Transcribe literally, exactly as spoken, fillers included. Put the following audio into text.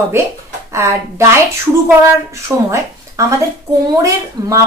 হবে ডায়েট শুরু করার সময় আমাদের কোমরের মাপ।